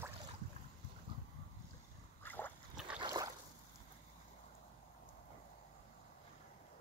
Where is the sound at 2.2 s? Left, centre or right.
Centre.